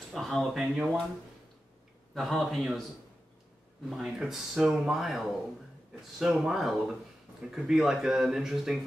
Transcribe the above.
A jalapeno one. The jalapeno is minor. It's so mild. It's so mild. It could be like an interesting.